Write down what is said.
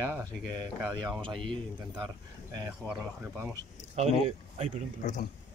Así que cada día vamos allí a intentar jugar lo mejor que podamos. Adri, ay, perdón, perdón. Perdón.